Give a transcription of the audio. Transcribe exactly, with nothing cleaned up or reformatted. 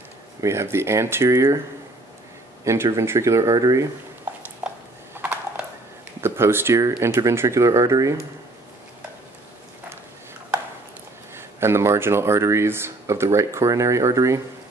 We have the anterior interventricular artery, the posterior interventricular artery, and the marginal arteries of the right coronary artery.